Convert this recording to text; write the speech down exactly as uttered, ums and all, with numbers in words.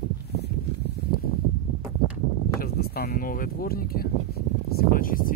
Сейчас достану новые дворники стеклоочистители.